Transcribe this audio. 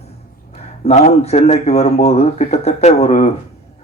நான் சென்னைக்கு வரும்போது கிட்டத்தட்ட ஒரு